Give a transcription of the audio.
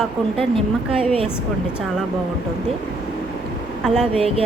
కాకుండా నిమ్మకాయ వేసుకోండి, చాలా బాగుంటుంది. అలా వేగే.